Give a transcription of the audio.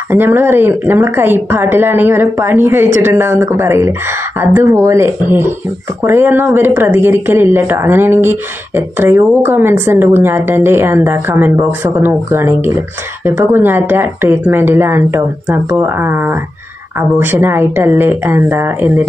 നമ്മൾ പറയും, നമ്മളെ കൈപ്പാട്ടിലാണെങ്കിൽ അവരെ പണി കഴിച്ചിട്ടുണ്ടാവും എന്നൊക്കെ പറയില്ലേ, അതുപോലെ കുറേയൊന്നും ഇവർ പ്രതികരിക്കലില്ല കേട്ടോ. അങ്ങനെയാണെങ്കിൽ എത്രയോ കമൻസ് ഉണ്ട് കുഞ്ഞാറ്റന്റെ എന്താ കമൻറ്റ് ബോക്സൊക്കെ നോക്കുകയാണെങ്കിൽ. ഇപ്പോൾ കുഞ്ഞാറ്റ ട്രീറ്റ്മെൻറ്റിലാണ് കേട്ടോ. അപ്പോൾ അബോഷനായിട്ടല്ലേ എന്താ എന്തിനാ.